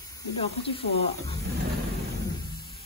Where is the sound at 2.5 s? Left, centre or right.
Right.